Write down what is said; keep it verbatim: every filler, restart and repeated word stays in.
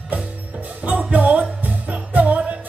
เอาโดด โดด